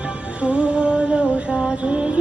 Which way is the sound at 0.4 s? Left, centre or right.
Right.